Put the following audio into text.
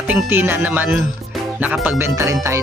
Ating tina naman, nakapagbenta rin tayo.